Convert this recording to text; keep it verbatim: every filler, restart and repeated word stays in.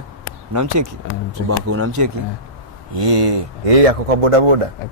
Unamcheki? Obako unamcheki? Eh, eh, ako kwa bodaboda.